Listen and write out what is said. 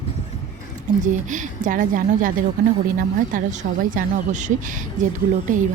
যে যারা জানো, যাদের ওখানে হরিনাম হয় তারা সবাই জানো অবশ্যই যে ধুলোটা এইভাবে।